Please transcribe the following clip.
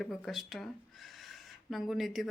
ಕಷ್ಟ. ನನಗೂ ನಿದ್ದೆ.